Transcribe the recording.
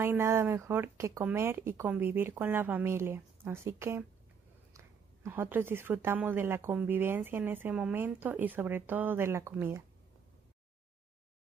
Hay nada mejor que comer y convivir con la familia, así que nosotros disfrutamos de la convivencia en ese momento y sobre todo de la comida.